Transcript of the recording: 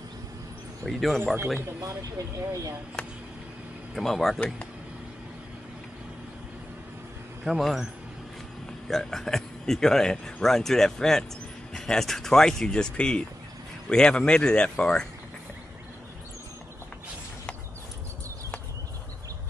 What are you doing, Barkley? Come on, Barkley. Come on. You got to run through that fence. That's twice you just peed. We haven't made it that far.